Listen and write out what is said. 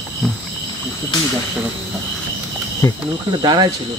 তুমি যাচ্ছ ওখানে দাঁড়ায় ছিল।